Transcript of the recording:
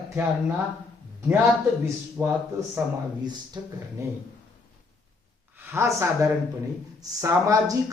तथ्यांना ज्ञात विश्वात समाविष्ट करणे हा साधारणपणे सामाजिक.